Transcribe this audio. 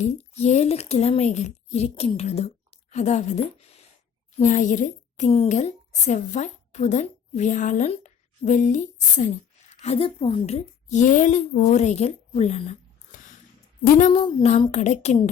7 கிழமைகள் இருக்கின்றதோ, அதாவது ஞாயிறு, திங்கள், செவ்வாய், புதன், வியாழன், வெள்ளி, சனி, அதுபோன்று 7 ஓரைகள் உள்ளன. தினமும் நாம் கடக்கின்ற.